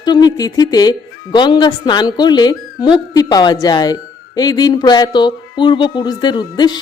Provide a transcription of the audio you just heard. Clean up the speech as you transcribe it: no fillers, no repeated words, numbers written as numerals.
অষ্টমী তিথিতে গঙ্গা স্নান করলে মুক্তি পাওয়া যায়। এই দিন প্রয়াত পূর্বপুরুষদের উদ্দেশ্যে।